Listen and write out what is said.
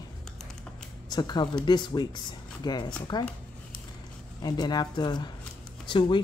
To cover this week's gas, okay? And then after 2 weeks,